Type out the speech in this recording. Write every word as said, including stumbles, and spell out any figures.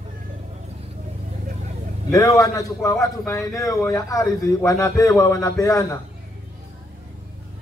Leo wanachukua watu maeneo ya ardhi, wanapewa, wanapeana.